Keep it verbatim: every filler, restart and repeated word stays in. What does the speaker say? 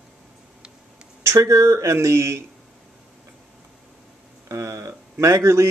Trigger and the uh, mag release.